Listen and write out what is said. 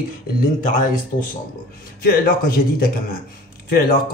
اللي انت عايز توصل له. في علاقة جديدة كمان، في علاقة.